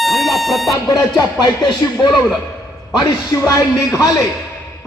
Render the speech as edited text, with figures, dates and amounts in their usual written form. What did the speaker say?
प्रतापगडाच्या पायथ्याशी बोलवलं आणि शिवराय निघाले.